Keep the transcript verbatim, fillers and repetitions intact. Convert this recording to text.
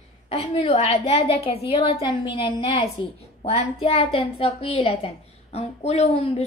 أحمل أعداد كثيرة من الناس وأمتعة ثقيلة، أنقلهم.